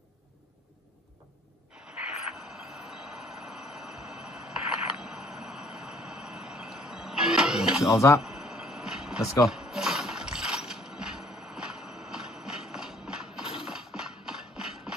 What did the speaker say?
Một chiếc áo giáp. Let's go.